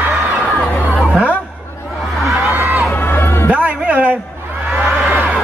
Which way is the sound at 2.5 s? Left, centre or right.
Right.